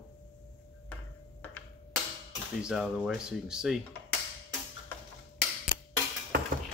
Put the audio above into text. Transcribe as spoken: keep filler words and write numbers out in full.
Get these out of the way so you can see.